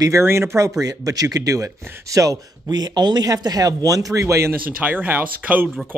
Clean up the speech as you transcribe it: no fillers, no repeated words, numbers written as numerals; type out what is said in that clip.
Be very inappropriate, but you could do it. So we only have to have 1 three-way in this entire house, code requirement.